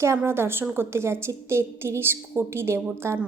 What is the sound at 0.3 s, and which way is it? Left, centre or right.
A woman's voice, right.